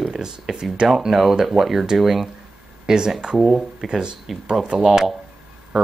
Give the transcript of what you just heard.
Is if you don't know that what you're doing isn't cool because you broke the law.